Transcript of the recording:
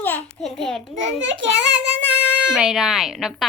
ไงเห็นเห็นจะเขียนอะไรแล้วนะ ไม่ได้น้ำตา